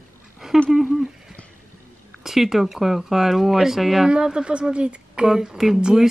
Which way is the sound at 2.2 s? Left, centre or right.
Centre.